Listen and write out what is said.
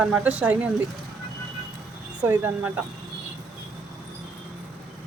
అనమాట, షైన్ ఉంది. సో ఇదనమాట.